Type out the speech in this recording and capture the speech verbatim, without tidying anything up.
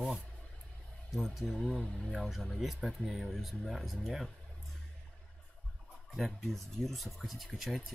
Ну, вот, ну, у меня уже она есть, поэтому я ее заменяю. Кряк без вирусов. Хотите качать.